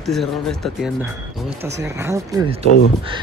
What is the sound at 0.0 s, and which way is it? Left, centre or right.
Speech, centre.